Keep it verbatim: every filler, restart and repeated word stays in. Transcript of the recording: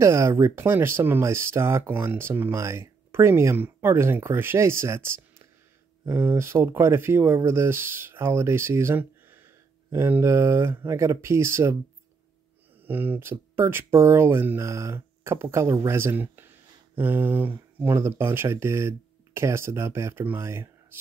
Uh, replenish some of my stock on some of my premium artisan crochet sets. Uh, sold quite a few over this holiday season. And uh, I got a piece of mm, it's a birch burl and a couple color resin. Uh, one of the bunch I did cast it up after my